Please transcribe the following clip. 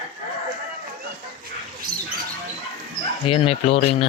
Ayan, may flooring na.